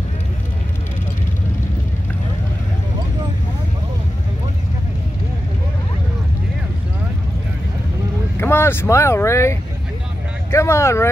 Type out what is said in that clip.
Come on, smile, Ray. Come on, Ray.